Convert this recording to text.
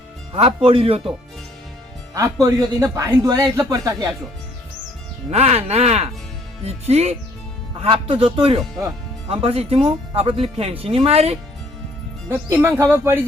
Half પડી રહ્યો તો. હાફ પડી રહ્યો તો એને ભાઈ દોડ્યા એટલે પડતા થયા છો. ના ના, ઈથી હાફ તો જતો રહ્યો. આમ પછી ઈથી હું આપણે પેલી ફેન્સી ની મારી. નક્કી મને ખબર પડી.